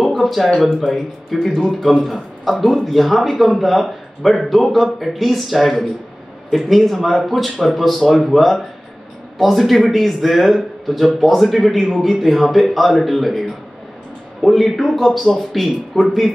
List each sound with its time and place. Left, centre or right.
0.0 s a sound: centre
0.5 s speech: centre
0.7 s a man's voice: centre